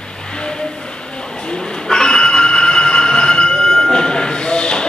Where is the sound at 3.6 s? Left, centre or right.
Centre.